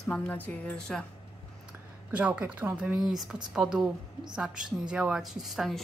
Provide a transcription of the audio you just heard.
Mam nadzieję, że grzałkę, którą wymienili spod spodu, zacznie działać i stanie się.